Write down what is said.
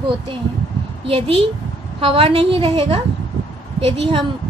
होते हैं। यदि हवा नहीं रहेगा, यदि हम